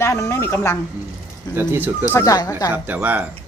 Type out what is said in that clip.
ได้มันไม่มีกำลัง แต่ที่สุดก็สำเร็จนะครับ แต่ว่า